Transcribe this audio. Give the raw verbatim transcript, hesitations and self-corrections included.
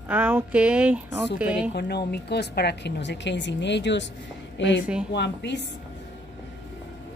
Ah, ok, ok. Súper económicos para que no se queden sin ellos. Eh, Pues sí. One Piece.